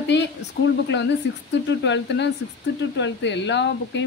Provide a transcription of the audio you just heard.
School புக்கில் வந்து 6th to 12th 6th to 12th எல்லா புக்கையும்.